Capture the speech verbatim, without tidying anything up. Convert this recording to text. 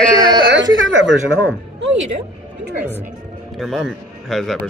Actually, I actually have that version at home. Oh, you do? Interesting. Your mom has that version.